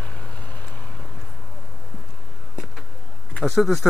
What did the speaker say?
А с этой стороны.